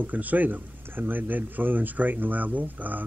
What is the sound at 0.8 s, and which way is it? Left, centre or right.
Speech, right.